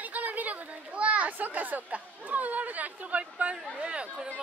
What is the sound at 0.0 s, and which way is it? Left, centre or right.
Speech, right.